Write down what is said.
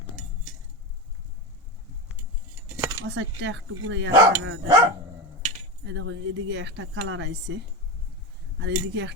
ও সাইডটা একটু ঘুরে দেখো, এই দেখো, এদিকে একটা কালার আইছে আর এদিকে।